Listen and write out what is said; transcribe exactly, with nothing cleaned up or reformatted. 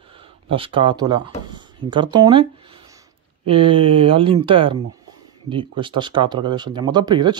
La scatola in cartone e all'interno di questa scatola che adesso andiamo ad aprire.